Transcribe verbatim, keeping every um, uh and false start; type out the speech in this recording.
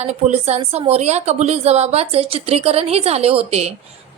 आणि पोलिसांसमोर या कबुली जबाबाचे चित्रीकरणही झाले होते.